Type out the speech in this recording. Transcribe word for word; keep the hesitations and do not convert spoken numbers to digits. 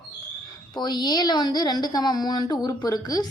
இப்போது ஏல வந்து ரெண்டு கமா மூணுன்ட்டு உறுப்பு இருக்குது.